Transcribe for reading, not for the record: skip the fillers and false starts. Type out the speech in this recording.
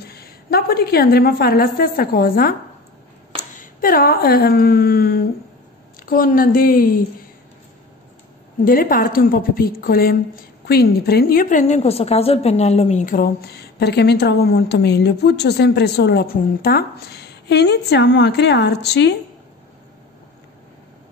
Dopodiché andremo a fare la stessa cosa, però con delle parti un po' più piccole. Quindi io prendo in questo caso il pennello micro perché mi trovo molto meglio, puccio sempre solo la punta e iniziamo a crearci.